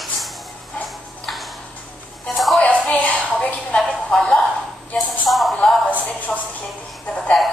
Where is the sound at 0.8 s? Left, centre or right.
Centre.